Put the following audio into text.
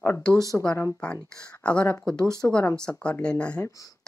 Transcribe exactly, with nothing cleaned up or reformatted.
और दो सौ ग्राम पानी। अगर आपको दो सौ ग्राम शक्कर लेना है।